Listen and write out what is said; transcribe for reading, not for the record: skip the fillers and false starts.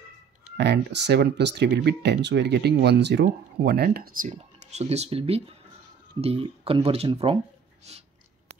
and 7 plus 3 will be 10. So we are getting 1 0 1 and 0. So this will be the conversion from